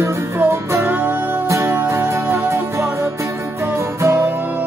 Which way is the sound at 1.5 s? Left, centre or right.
Right.